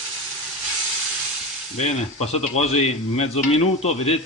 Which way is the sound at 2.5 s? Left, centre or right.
Centre.